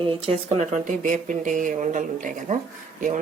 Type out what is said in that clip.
చేసుకున్నటువంటి బియ్యపిండి ఉండలు ఉంటాయి కదా, ఈ